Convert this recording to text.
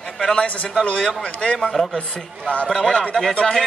Espero nadie se sienta aludido con el tema. Claro que sí. Claro. Esperamos la pista cuando